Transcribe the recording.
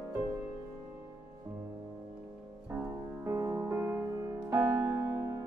(no speech)